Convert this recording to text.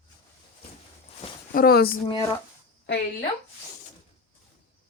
Розмір L.